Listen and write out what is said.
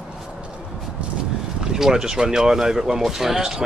If you want to just run the iron over it one more time just to